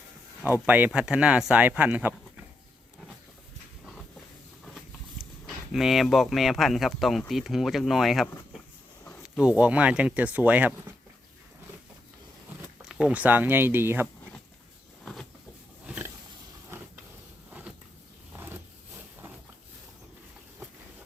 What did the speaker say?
เอาไปพัฒนาสายพันธุ์ครับ แม่บอกแม่พันธุ์ครับต้องติดหูจักหน่อยครับ ลูกออกมาจังจะสวยครับ โครงสร้างใหญ่ดีครับ